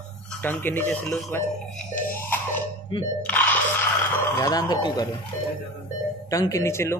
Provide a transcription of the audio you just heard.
टंग के नीचे से लो एक बार। ज़्यादा अंदर क्यों कर रहे हो? टंग के नीचे लो।